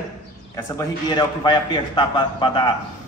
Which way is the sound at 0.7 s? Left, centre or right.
Centre.